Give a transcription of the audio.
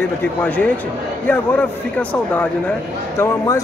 Aqui com a gente e agora fica a saudade, né? Então, mais